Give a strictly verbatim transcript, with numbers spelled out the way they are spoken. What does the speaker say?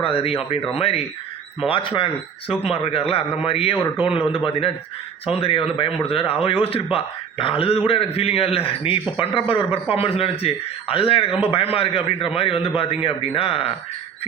எதையும் அப்படின்ற மாதிரி நம்ம வாட்ச்மேன் சிவகுமார் இருக்கார்ல, அந்த மாதிரியே ஒரு டோனில் வந்து பார்த்தீங்கன்னா சௌந்தர்யா வந்து பயன்படுத்துறாரு. அவர் யோசிச்சிருப்பா, நான் அழுது கூட எனக்கு ஃபீலிங்காக இல்லை, நீ இப்போ பண்ணுற மாதிரி ஒரு பெர்ஃபார்மன்ஸ் நினச்சி அதுதான் எனக்கு ரொம்ப பயமாக இருக்குது அப்படின்ற மாதிரி வந்து பார்த்தீங்க அப்படின்னா.